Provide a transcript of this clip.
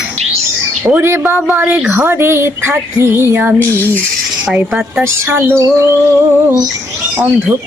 ওরে বাবার ঘরে থাকি আমি, পাই বাতাস আলো অন্ধ।